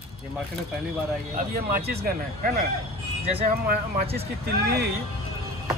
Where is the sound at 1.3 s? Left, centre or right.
Right.